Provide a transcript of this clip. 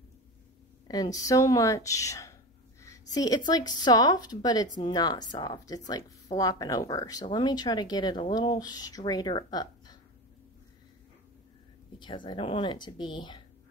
And so much, see, it's like soft, but it's not soft. It's like flopping over. So let me try to get it a little straighter up because I don't want it to be.